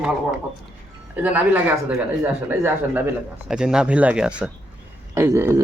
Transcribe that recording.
ভালো বড় কথা। এই যে নাভি লাগে আছে দেখেন, এই যে আসেন, এই যে আসেন, নাভি লাগে আছে। আচ্ছা, নাভি লাগে আছে। এই যে, এই যে।